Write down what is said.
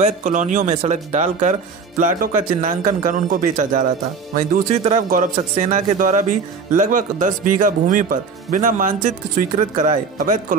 अवैध कॉलोनियों में सड़क डालकर प्लाटों का चिन्हांकन कर उनको बेचा जा रहा था। वहीं दूसरी तरफ गौरव सक्सेना के द्वारा भी लगभग 10 बीघा भूमि पर बिना मानचित्र स्वीकृत कराए अवैध।